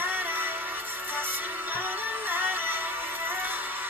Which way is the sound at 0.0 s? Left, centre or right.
Right.